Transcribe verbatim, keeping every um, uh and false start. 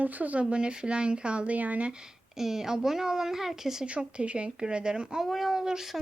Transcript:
otuz abone falan kaldı. Yani e, abone olan herkese çok teşekkür ederim. Abone olursanız.